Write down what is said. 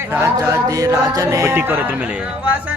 ರಾಜಾದಿ ರಾಜನೇ. ಬಟ್ಟಿ ಕೋರ್ ಇದ್ರ ಮೇಲೆ.